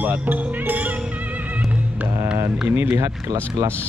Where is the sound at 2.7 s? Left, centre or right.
Right.